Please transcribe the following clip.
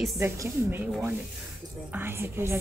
Isso daqui é meu, olha. Ai, é que eu já